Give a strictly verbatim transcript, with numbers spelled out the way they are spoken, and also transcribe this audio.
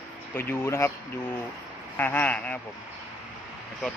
ตัว U นะครับ U ห้าสิบห้า นะครับผม แล้วก็